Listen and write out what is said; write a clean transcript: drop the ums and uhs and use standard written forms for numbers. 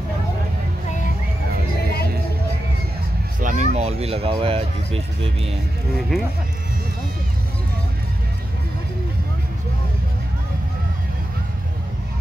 Islamic mall भी लगा हुआ है, जुबे शुबे भी हैं।